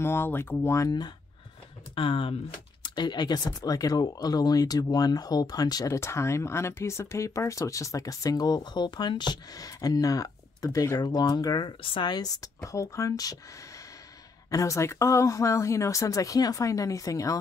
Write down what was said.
Like one, I guess it's like it'll only do one hole punch at a time on a piece of paper. So it's just like a single hole punch and not the bigger, longer sized hole punch. And I was like, oh, well, you know, since I can't find anything else